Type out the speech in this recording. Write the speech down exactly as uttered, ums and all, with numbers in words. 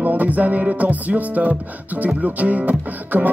Pendant des années, le temps sur stop, tout est bloqué comme un